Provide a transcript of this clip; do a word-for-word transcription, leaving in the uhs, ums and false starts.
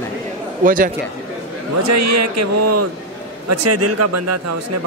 वजह क्या है? वजह ये है कि वो अच्छे दिल का बंदा था, उसने।